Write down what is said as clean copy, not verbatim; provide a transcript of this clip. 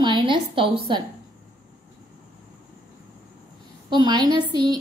-1000. இப்போ மைனஸ்.